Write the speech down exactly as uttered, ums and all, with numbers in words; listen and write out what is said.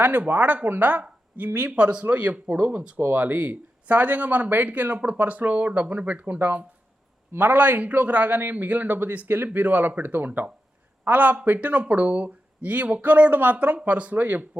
దాన్ని వాడకుండా ఈ మీ పర్సులో ఎప్పుడూ ఉంచుకోవాలి. సహజంగా మనం బయటికి వెళ్ళినప్పుడు పర్సులో డబ్బును పెట్టుకుంటాం, మరలా ఇంట్లోకి రాగానే మిగిలిన డబ్బు తీసుకెళ్ళి బీరువాలో పెడుతూ ఉంటాం. అలా పెట్టినప్పుడు ఈ ఒక్క నోటు మాత్రం పర్సులో ఎప్పుడు.